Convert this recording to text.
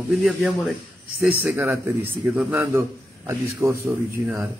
Quindi abbiamo le stesse caratteristiche, tornando al discorso originale.